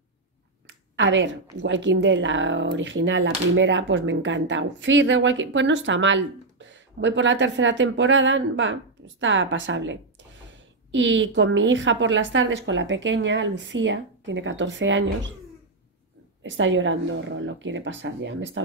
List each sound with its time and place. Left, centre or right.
0.7 s a woman's voice: right
16.4 s a woman's voice: right